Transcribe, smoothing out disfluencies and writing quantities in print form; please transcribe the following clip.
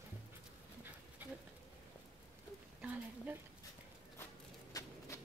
Look. Look, darling, look.